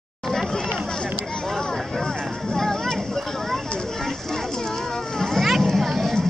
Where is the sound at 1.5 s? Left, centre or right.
Centre.